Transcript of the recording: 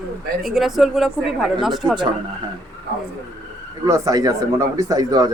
এগুলো সোলগুলো খুবই ভালো, নষ্ট হবে না। হ্যাঁ, এগুলো সাইজ আছে, মোটামুটি সাইজ দেওয়া যাবে।